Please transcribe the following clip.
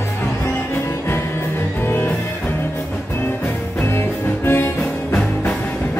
(no speech)